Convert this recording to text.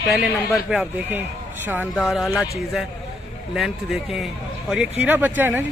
पहले नंबर पे आप देखें, शानदार आला चीज़ है, लेंथ देखें। और ये खीरा बच्चा है ना जी?